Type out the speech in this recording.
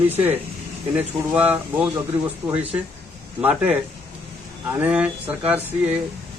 છે એને છોડવા બહુ જ અઘરી વસ્તુ હોય છે. માટે આને સરકારશ્રીએ.